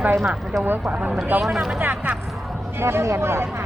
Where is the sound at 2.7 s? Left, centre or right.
Right.